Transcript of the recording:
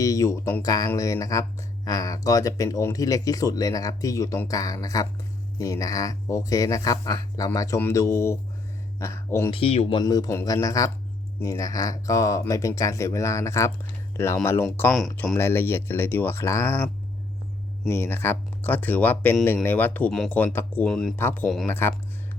อยู่ตรงกลางเลยนะครับ ก็จะเป็นองค์ที่เล็กที่สุดเลยนะครับ ที่อยู่ตรงกลางนะครับ นี่นะฮะโอเคนะครับอ่ะเรามาชมดู องค์ที่อยู่บนมือผมกันนะครับ นี่นะฮะก็ไม่เป็นการเสียเวลานะครับ เรามาลงกล้องชมรายละเอียดกันเลยดีกว่าครับ นี่นะครับ ก็ถือว่าเป็นหนึ่งในวัตถุมงคลตระกูลพระผงนะครับ